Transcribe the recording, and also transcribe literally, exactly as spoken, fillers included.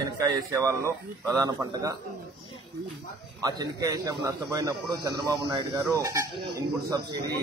చెనక్కాయ వేసే వాళ్ళు ప్రధాన పంటగా. ఆ చెనక్కాయ వేసినప్పుడు నష్టపోయినప్పుడు చంద్రబాబు నాయుడు గారు ఇన్పుట్ సబ్సిడీ.